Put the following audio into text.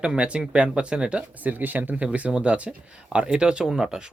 একটা matching pant পাচ্ছেন, এটা সিল্কি শ্যান্টেন ফেব্রিক্সের মধ্যে আছে। আর এটা হচ্ছে ওড়নাটা।